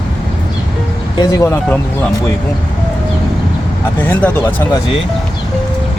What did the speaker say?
깨지거나 그런 부분 안 보이고, 앞에 휀다도 마찬가지.